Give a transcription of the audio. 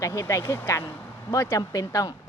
ก็เฮ็ดได้คือกันบ่จำเป็นต้อง